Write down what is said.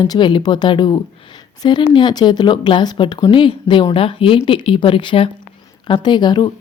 నుంచి వెళ్ళిపోతాడు. శరణ్య చేతిలో గ్లాస్ పట్టుకుని, దేవుడా ఏంటి ఈ పరీక్ష? అత్తయ్య గారు.